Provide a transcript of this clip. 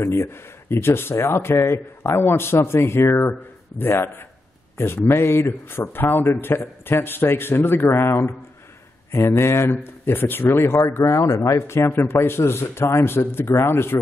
And you just say, okay, I want something here that is made for pounding tent stakes into the ground. And then if it's really hard ground, and I've camped in places at times that the ground is